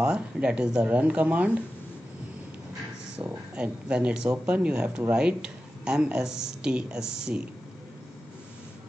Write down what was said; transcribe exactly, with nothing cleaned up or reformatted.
That is the run command. So, and when it's open, you have to write M S T S C.